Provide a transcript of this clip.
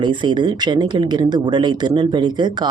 கொலை செய்து சென்னையில் இருந்து உடலை திருநெல்வேலிக்கு